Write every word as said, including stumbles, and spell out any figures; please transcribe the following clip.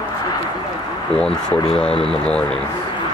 one forty-nine in the morning.